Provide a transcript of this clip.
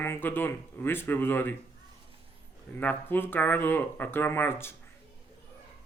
क्रमांक 2, 20 फेब्रुवारी. नागपूर कारागृह, 11 मार्च.